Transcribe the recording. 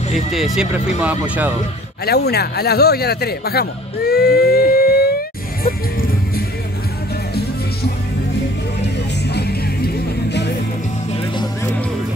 Siempre fuimos apoyados. A la 1, a las 2 y a las 3, bajamos.